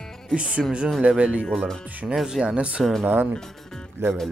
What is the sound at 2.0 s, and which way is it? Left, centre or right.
Speech, centre.